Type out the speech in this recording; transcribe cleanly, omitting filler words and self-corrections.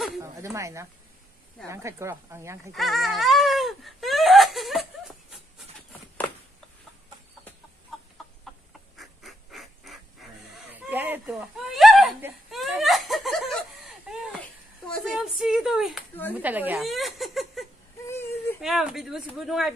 ꯑꯗꯨꯃꯥꯏꯅ ꯌꯥꯡꯈꯠꯈ꯭ꯔꯣ꯫ ꯌꯥꯡꯈꯠꯈ꯭ꯔꯣ, ꯌꯥꯔꯦ꯫ ꯌꯥꯔꯦ, ꯇꯣ꯫ ꯃꯌꯥꯝ ꯁꯤꯒꯦ ꯇꯧꯏ꯫ ꯃꯨꯊꯠꯂꯒꯦ꯫ ꯃꯌꯥꯝ ꯚꯤꯗꯤꯑꯣꯁꯤꯕꯨ ꯅꯨꯡꯉꯥꯏ꯫